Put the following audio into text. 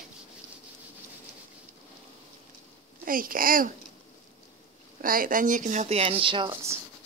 There you go. Right, then you can have the end shots.